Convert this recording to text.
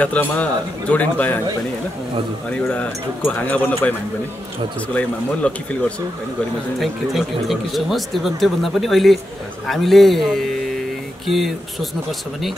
यात्रामा जोडिनु पाएँ हामी पनि होइन, अनि एउटा रुखको हाँगा बन्न पायौँ हामी पनि। त्यसको लागि म लक्की फिल गर्छु होइन, गरिमा चाहिँ। Thank you, thank you, thank you so much. त्योभन्दा पनि अहिले हामीले के सोच्नुपर्छ भने।